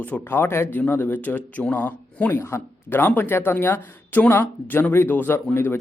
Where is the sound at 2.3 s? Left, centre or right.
Left.